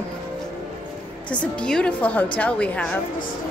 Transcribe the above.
This is a beautiful hotel we have.